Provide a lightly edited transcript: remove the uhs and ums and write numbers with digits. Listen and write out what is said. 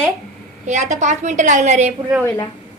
हे आता 5 मिनिटं लागणार आहे पूर्ण व्हायला.